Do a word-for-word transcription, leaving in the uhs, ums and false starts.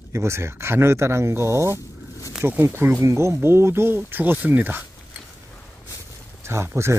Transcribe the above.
이보세요. 가느다란 거, 조금 굵은 거 모두 죽었습니다. 자, 보세요.